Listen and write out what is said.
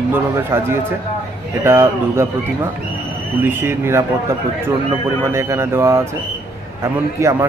সুন্দরভাবে সাজিয়েছে। এটা দুর্গা প্রতিমা। পুলিশের নিরাপত্তা প্রচণ্ড পরিমাণে এখানে দেওয়া আছে। এমনকি আমার।